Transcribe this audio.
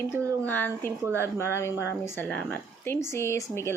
Team Tulungan, Team Collab, maraming maraming salamat. Team Sis, Miguel.